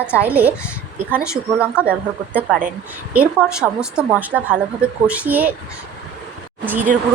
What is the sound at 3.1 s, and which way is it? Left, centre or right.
A woman's voice, centre.